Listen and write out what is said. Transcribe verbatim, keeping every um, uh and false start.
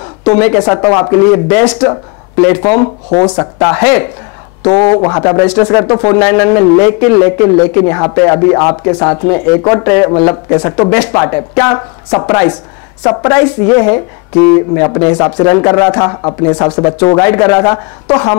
तो मैं कह सकता हूं आपके लिए बेस्ट प्लेटफॉर्म हो सकता है। तो वहां पे आप रजिस्टर करते हो four nine nine में। लेकिन लेकिन लेकिन यहाँ पे अभी आपके साथ में एक और मतलब कह सकते हो बेस्ट पार्ट है, क्या सरप्राइज। सरप्राइज ये है कि मैं अपने हिसाब से रन कर रहा था, अपने हिसाब से बच्चों को गाइड कर रहा था, तो हम।